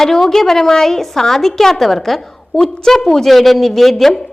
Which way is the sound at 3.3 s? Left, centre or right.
Centre.